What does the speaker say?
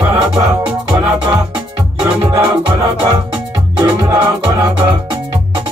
Konapa, konapa, yomdan konapa, yomdan konapa.